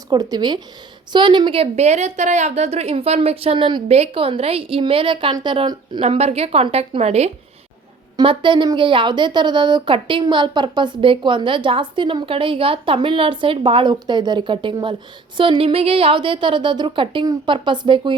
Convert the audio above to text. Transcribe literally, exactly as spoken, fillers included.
ಕೊಡ್ತೀವಿ. ಸೊ ನಿಮಗೆ ಬೇರೆ ಥರ ಯಾವುದಾದ್ರೂ ಇನ್ಫಾರ್ಮೇಷನ್ ಬೇಕು ಅಂದರೆ ಈ ಮೇಲೆ ಕಾಣ್ತಾ ಇರೋ ನಂಬರ್ಗೆ ಕಾಂಟ್ಯಾಕ್ಟ್ ಮಾಡಿ. ಮತ್ತು ನಿಮಗೆ ಯಾವುದೇ ಥರದಾದ್ರು cutting mall purpose ಬೇಕು ಅಂದರೆ, ಜಾಸ್ತಿ ನಮ್ಮ ಕಡೆ ಈಗ ತಮಿಳ್ನಾಡು ಸೈಡ್ ಭಾಳ ಹೋಗ್ತಾ ಇದ್ದಾರೆ cutting mall. So ನಿಮಗೆ ಯಾವುದೇ ಥರದಾದರೂ ಕಟ್ಟಿಂಗ್ ಪರ್ಪಸ್ ಬೇಕು.